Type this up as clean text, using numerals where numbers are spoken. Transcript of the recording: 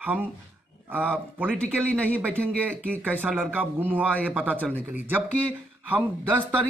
हम पॉलिटिकली नहीं बैठेंगे कि कैसा लड़का गुम हुआ है ये पता चलने के लिए, जबकि हम 10 तारीख।